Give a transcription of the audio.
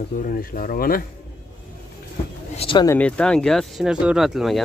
Ko'rinishlari mana. Hech qanday metan, gaz, hech narsa o'rnatilmagan.